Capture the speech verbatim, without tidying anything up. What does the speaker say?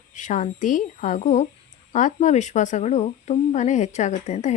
ಶಾಂತಿ ಹಾಗೂ ಆತ್ಮವಿಶ್ವಾಸಗಳು ತುಂಬಾ ಹೆಚ್ಚಾಗುತ್ತೆ ಅಂತ.